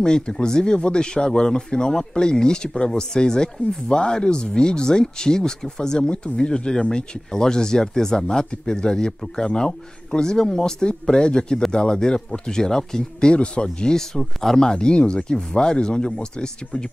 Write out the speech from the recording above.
Inclusive eu vou deixar agora no final uma playlist para vocês aí com vários vídeos antigos, que eu fazia muito vídeo antigamente, lojas de artesanato e pedraria para o canal. Inclusive eu mostrei prédio aqui da Ladeira Porto Geral, que é inteiro só disso, armarinhos aqui, vários, onde eu mostrei esse tipo de